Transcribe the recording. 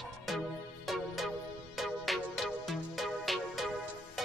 (no speech)